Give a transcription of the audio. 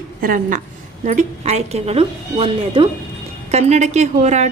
ರನ್ನ. ನೋಡಿ, ಆಯ್ಕೆಗಳು: ಒಂದನೇದು ಕನ್ನಡಕ್ಕೆ ಹೋರಾಡು.